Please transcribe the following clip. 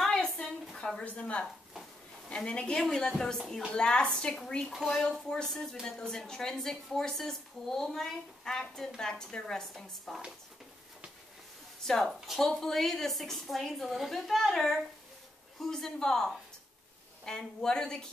Myosin covers them up. And then again, we let those elastic recoil forces, we let those intrinsic forces pull my actin back to their resting spot. So hopefully this explains a little bit better who's involved and what are the key